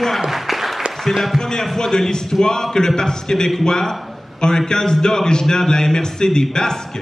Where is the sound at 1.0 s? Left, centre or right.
Centre.